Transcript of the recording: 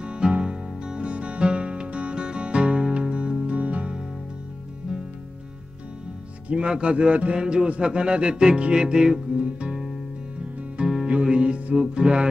隙間風は天井を逆なでて消えてゆく。より一層暗い。